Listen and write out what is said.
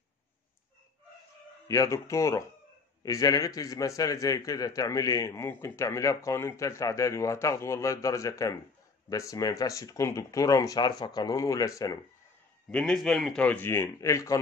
يا دكتورة، إذا لقيت مسألة زي كده تعملي إيه؟ ممكن تعمليها بقوانين تالتة إعدادي وهتاخد والله الدرجة كاملة، بس ما ينفعش تكون دكتورة ومش عارفة قانون أولى ثانوي. بالنسبة للمتوازيين، إيه القانون؟